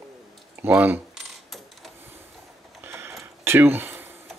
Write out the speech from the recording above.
1, 2.